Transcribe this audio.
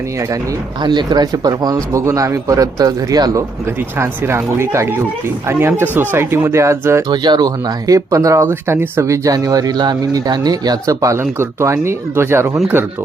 आणि या ठिकाणी लहान लेकराचे परफॉर्मन्स बघून आम्ही परत घरी आलो. घरी छानशी रांगोळी काढली होती आणि आमच्या सोसायटीमध्ये आज ध्वजारोहण आहे. हे 15 ऑगस्ट आणि 26 जानेवारीला आम्ही निदाने याचं पालन करतो आणि ध्वजारोहण करतो.